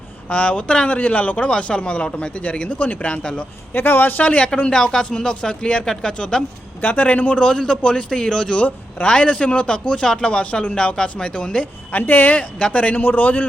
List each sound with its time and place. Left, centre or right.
0.3 s speech: left
1.5 s a man's voice: left
3.1 s a man's voice: left
3.7 s a man's voice: left
4.2 s speech: left
4.4 s a man's voice: left
6.8 s speech: left
7.3 s a man's voice: left
12.0 s speech: left
12.4 s speech: left
13.0 s speech: left